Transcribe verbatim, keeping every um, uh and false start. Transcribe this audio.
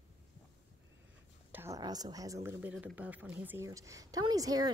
Tyler also has a little bit of the buff on his ears. Tony's hair